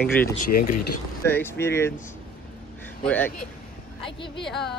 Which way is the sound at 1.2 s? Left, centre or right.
Centre.